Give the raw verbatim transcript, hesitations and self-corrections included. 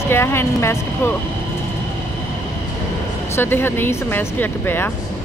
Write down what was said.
Skal jeg have en maske på, så er det her den eneste maske, jeg kan bære.